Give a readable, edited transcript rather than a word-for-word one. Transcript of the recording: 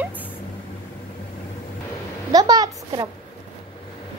The bath scrub.